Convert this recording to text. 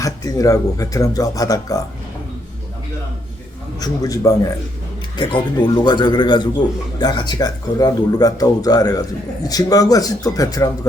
하틴이라고 베트남 저 바닷가 중부지방에 거기 놀러 가자 그래가지고 야 같이 가 거기다 놀러 갔다 오자 그래가지고 이 친구하고 같이 또 베트남도.